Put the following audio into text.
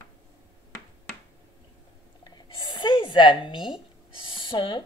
Ses amis sont.